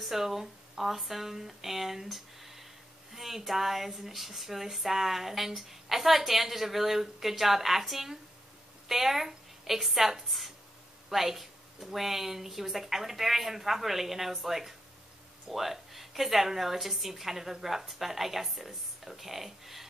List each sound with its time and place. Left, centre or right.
0.0 s a woman's voice: centre